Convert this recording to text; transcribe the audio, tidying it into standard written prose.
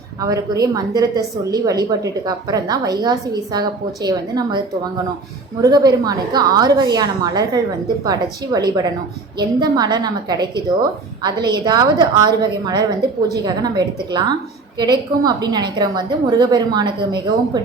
அவருக்குரிய மந்திரத்தை சொல்லி வழிபட்டுட்டுக்கு அப்புறம் தான் வைகாசி விசாக பூஜையை வந்து நம்ம துவங்கணும். முருகப்பெருமானுக்கு 6 வகையான மலர்கள் வந்து படைச்சி வழிபடணும். எந்த மலர் நமக்கு கிடைக்குதோ அதில் ஏதாவது 6 வகை மலர் வந்து பூஜைக்காக நம்ம எடுத்துக்கலாம். கிடைக்கும் அப்படின்னு நினைக்கிறவங்க வந்து முருகப்பெருமானுக்கு மிகவும்